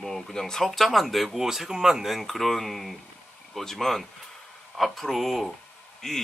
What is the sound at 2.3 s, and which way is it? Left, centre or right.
Speech, centre.